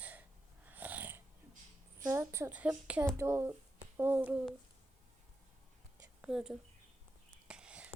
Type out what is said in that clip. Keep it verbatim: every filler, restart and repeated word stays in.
Zaten hep kendi oldu. Çıkıyordu.